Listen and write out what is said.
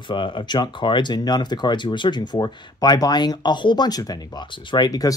of junk cards and none of the cards you were searching for by buying a whole bunch of vending boxes, right? Because